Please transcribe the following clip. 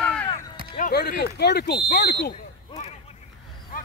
Vertical, vertical, vertical.